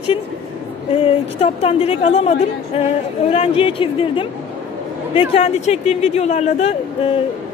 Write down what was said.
İçin kitaptan direkt alamadım. Öğrenciye çizdirdim. Ve kendi çektiğim videolarla da.